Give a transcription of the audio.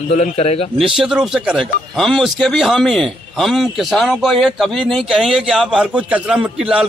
आंदोलन करेगा? निश्चित रूप से करेगा, हम उसके भी हामी हैं। हम किसानों को ये कभी नहीं कहेंगे कि आप हर कुछ कचरा मिट्टी लाल।